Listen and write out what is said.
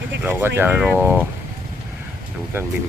เราก็จะรอ ดูเครื่องบิน